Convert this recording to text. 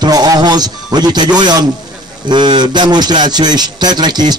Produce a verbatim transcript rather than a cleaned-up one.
Ahhoz, hogy itt egy olyan ö, demonstráció és tettrekész.